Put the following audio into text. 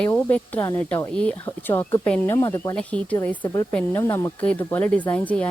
Better ആണ് കേട്ടോ. ഈ ചോക്ക് പെന്നും അതുപോലെ ഹീറ്റ് ഇറേസബിൾ പെന്നും നമുക്ക് ഇതുപോലെ ഡിസൈൻ ചെയ്യാൻ.